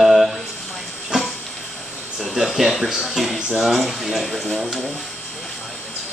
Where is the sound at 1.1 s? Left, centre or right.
Centre.